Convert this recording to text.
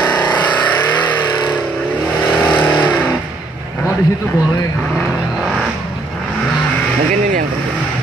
Oh, di situ boleh. Mungkin ini yang.